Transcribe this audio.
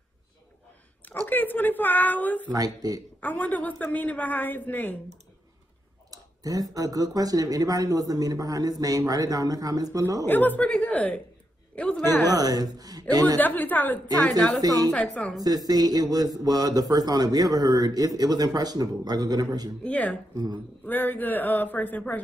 Okay, 24 Hours. Liked it. I wonder what's the meaning behind his name. That's a good question. If anybody knows the meaning behind his name, write it down in the comments below. It was pretty good. It was a vibe. It was. It was definitely Ty Dolla Sign type song. To say it was, well, the first song that we ever heard, it was impressionable, like a good impression. Yeah. Mm-hmm. Very good first impression.